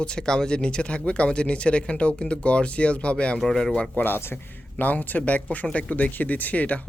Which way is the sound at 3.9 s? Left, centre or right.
Left.